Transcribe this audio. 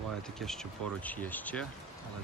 Буває таке, що поруч є ще, але